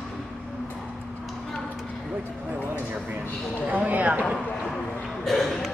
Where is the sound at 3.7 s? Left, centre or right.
Right.